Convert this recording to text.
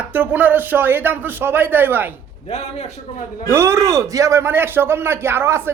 মাত্র 1500, এই দাম তো সবাই দেয় ভাই। দেন, আমি 100 কমাই দিলাম। দূর জিয়া ভাই, মানে 100 কম নাকি আরো আছে?